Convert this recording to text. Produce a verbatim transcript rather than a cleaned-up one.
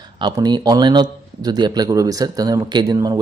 আপুনি অনলাইনত যদি এপ্লাই কৰিব বিচাৰে, তেনেহ'লে কেইদিনমান।